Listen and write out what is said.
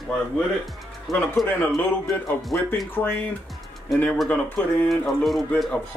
Right with it. We're gonna put in a little bit of whipping cream, and then we're gonna put in a little bit of